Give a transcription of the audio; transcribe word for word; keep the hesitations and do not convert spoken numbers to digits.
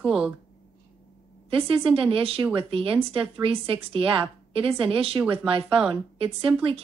Cooled. This isn't an issue with the Insta three sixty app, it is an issue with my phone. It simply